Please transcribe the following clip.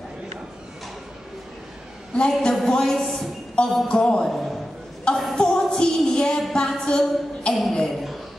Like the voice of God, a 14-year battle ended.